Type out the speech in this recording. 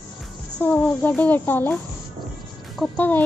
So గడ్డి పెట్టాలి కొత్తగా.